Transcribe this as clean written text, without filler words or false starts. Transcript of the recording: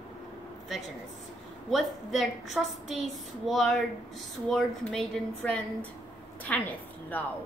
Vegenis, with their trusty sword maiden friend, Tanith Lau.